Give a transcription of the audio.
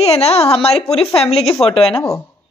है ना, हमारी पूरी फैमिली की फोटो है ना वो।